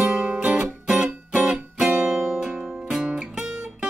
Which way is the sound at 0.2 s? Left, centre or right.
Right.